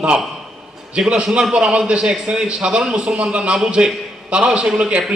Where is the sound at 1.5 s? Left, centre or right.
Centre.